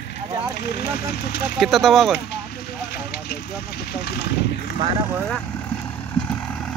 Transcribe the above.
कितना तवा को? 12 होगा।